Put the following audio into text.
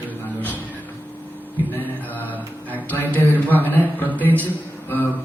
ഒരു 4 വർഷം ഉണ്ടായിരുന്നു. പിന്നെ ആക്ടറായിട്ട് വരുമ്പോൾ അങ്ങനെ പ്രത്യേകിച്ച്.